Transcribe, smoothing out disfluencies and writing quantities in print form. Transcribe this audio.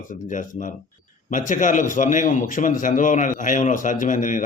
సిద్ధం చేస్తున్నారు. మత్స్యకారులకు స్వర్ణయుగం ముఖ్యమంత్రి చంద్రబాబు నాయుడు హయాంలో సాధ్యమైందని.